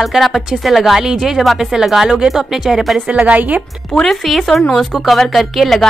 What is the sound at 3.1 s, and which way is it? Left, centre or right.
Speech, right.